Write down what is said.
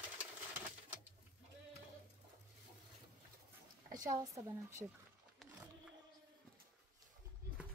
اشا واسطه بنم شد.